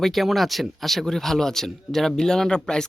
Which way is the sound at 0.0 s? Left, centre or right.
Centre.